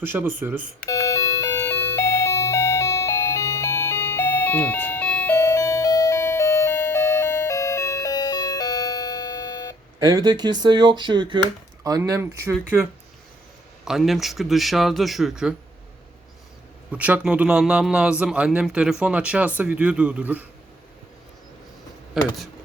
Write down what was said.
Tuşa basıyoruz. Evet. Evde kimse yok çünkü. Annem çünkü dışarıda çünkü. Uçak modunu almam lazım. Annem telefon açarsa videoyu durdurur. Evet.